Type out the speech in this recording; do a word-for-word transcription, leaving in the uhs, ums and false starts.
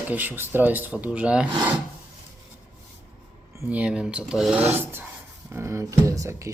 Jakieś ustrojstwo duże. Nie wiem, co to jest. Tu jest jakiś